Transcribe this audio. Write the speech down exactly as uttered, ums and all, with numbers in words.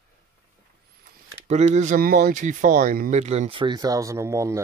But it is a mighty fine Midland three thousand and one.